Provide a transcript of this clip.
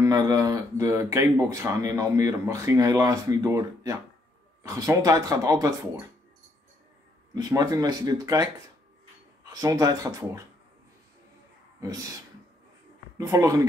Naar de Gamebox gaan in Almere, maar ging helaas niet door. Ja, gezondheid gaat altijd voor. Dus Martin, als je dit kijkt, gezondheid gaat voor. Dus de volgende.